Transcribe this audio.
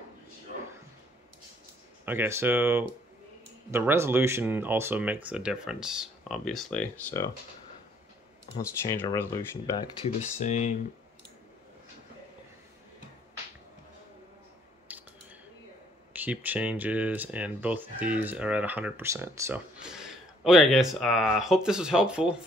Okay, so the resolution also makes a difference, obviously. So let's change our resolution back to the same. Keep changes, and both of these are at 100%. So, okay, guys, hope this was helpful.